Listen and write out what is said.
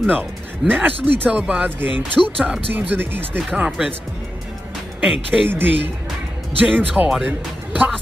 No. Nationally televised game, two top teams in the Eastern Conference, and KD, James Harden,